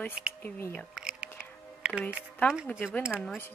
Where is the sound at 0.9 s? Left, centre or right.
Centre.